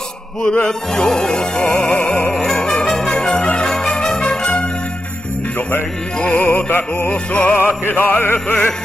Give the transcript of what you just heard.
Preciosa. No tengo otra cosa que darte.